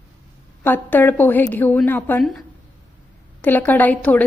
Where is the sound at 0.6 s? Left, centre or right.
Centre.